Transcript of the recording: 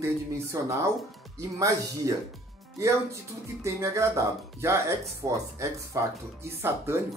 Interdimensional e magia. E é um título que tem me agradado. Já X-Force, X-Factor e Satânico.